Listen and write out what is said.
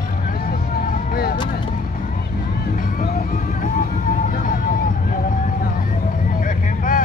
Weird, isn't it?